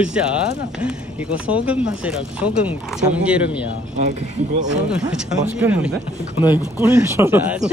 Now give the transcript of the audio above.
않아. 이거 소금 맛이라 소금 참기름이야. 아, 그거 소금 참기름이야. 맛있겠는데? 나 이거 꿀인 줄 알았어.